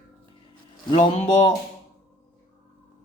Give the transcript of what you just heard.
লম্ব।